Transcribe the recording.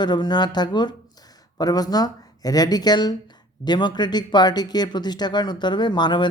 রবীন্দ্রনাথ ঠাকুর। পরের প্রশ্ন, radical Democratic party কে প্রতিষ্ঠা করেন? উত্তর হবে মানবেন্দ্র।